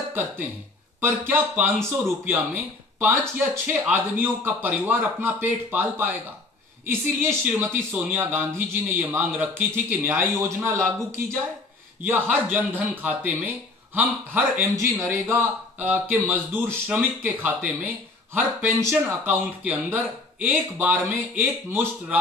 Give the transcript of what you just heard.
करते हैं, पर क्या 500 रुपया में 5 या 6 आदमियों का परिवार अपना पेट पाल पाएगा? इसीलिए श्रीमती सोनिया गांधी जी ने यह मांग रखी थी कि न्याय योजना लागू की जाए या हर जनधन खाते में, हम हर एमजी नरेगा के मजदूर श्रमिक के खाते में, हर पेंशन अकाउंट के अंदर एक बार में एक मुश्त।